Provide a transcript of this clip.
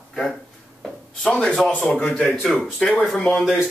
Okay? Sunday's also a good day too. Stay away from Mondays.